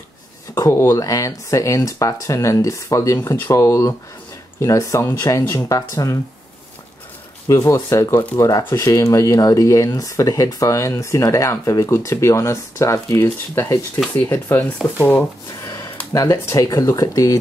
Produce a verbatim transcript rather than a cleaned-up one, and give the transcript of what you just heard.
Call, answer, end button, and this volume control, you know, song changing button. We've also got what I presume are, you know, the ends for the headphones. You know, they aren't very good, to be honest. I've used the H T C headphones before. Now let's take a look at the